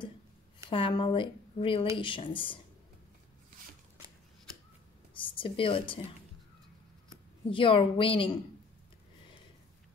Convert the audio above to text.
Family relations. Stability. You're winning.